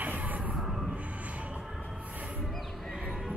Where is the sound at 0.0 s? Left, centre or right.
Right.